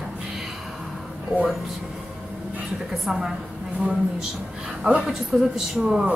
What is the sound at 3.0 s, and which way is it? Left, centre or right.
Speech, centre.